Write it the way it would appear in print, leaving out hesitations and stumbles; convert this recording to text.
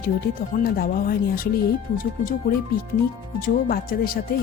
ভিডিওটি তখন না দেওয়া হয়নি। আসলে এই পুজো পুজো করে পিকনিক পুজো বাচ্চাদের সাথে।